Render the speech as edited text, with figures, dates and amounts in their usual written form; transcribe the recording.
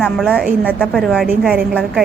നമ്മൾ ഇന്നത്തെ പരിപാടിയും കാര്യങ്ങളൊക്കെ.